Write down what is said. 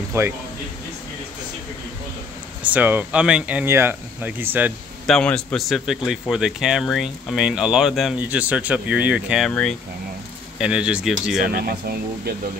Plate. So, I mean, and yeah, like he said, that one is specifically for the Camry. I mean, a lot of them, you just search up your year Camry and it just gives you everything. Amazon will get the